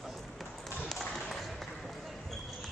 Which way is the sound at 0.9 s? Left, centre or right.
Centre.